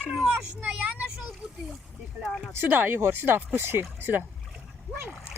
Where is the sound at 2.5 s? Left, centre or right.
Right.